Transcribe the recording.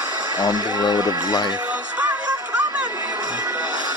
On the road of life.